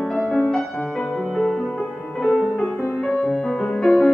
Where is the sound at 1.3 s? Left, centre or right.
Centre.